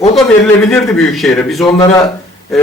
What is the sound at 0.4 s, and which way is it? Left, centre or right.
A man's voice, centre.